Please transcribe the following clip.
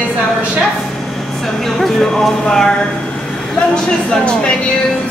Is our chef, so he'll do all of our lunches, lunch menus.